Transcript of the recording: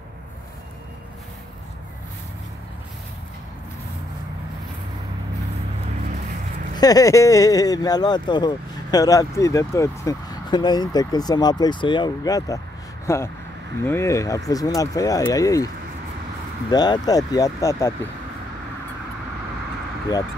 Hei, mi-a luat-o rapid de tot. Înainte, când să mă aplec să o iau, gata. Ha, nu e, a pus mâna pe ea, e a ei. Da, tati, a ta, tati. E a